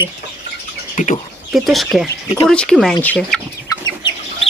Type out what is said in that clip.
Петух. Петушки. Курочки менші.